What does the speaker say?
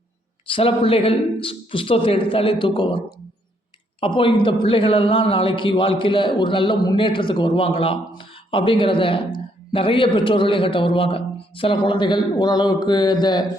சில பிள்ளைகள் புஸ்தகத்தை எடுத்தாலே தூக்கம் வரும். அப்போது இந்த பிள்ளைகளெல்லாம் நாளைக்கு வாழ்க்கையில் ஒரு நல்ல முன்னேற்றத்துக்கு வருவாங்களா அப்படிங்கிறத நிறைய பெற்றோர்கள் என்கிட்ட வருவாங்க. சில குழந்தைகள் ஓரளவுக்கு இந்த.